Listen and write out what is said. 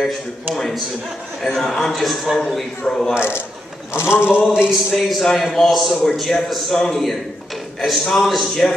Extra points, and I'm just totally pro-life. Among all these things, I am also a Jeffersonian. As Thomas Jefferson.